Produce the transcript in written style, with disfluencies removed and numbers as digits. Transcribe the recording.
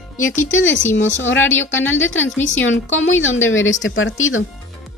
Y aquí te decimos horario, canal de transmisión, cómo y dónde ver este partido.